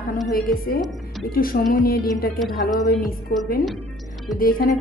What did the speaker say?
মাখানো হয়ে গেছে। একটু সময় নিয়ে ডিমটাকে ভালোভাবে মিক্স করবেন। যদি এখানে